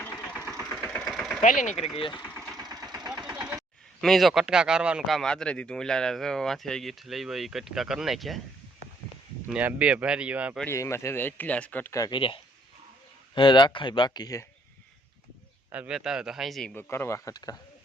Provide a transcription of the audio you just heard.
પહેલી નીકળી ગઈ. મેં જો કટકા કરવાનું કામ આદરે દીધું. ઓલા વાંથી ગીઠ લઈ ગઈ, કટકા કરી નાખ્યા ને આ બે ભારી વાં પડી, એમાંથી એટલા જ કટકા કર્યા. હવે આખા બાકી છે. આ વેતા આવે તો હાંજી કરવા કટકા.